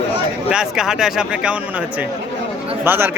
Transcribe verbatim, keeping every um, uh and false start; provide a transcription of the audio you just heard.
তা আজকে হাটে এসে আপনার কেমন মনে হচ্ছে বাজার?